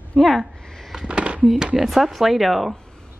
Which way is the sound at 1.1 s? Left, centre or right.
Right.